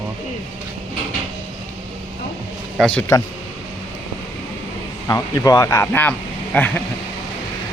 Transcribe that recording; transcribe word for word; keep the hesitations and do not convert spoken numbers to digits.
เอาสุดกัน เอาอีพออาบน้ำ